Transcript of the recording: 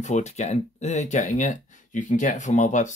Forward to getting it. You can get it from our website.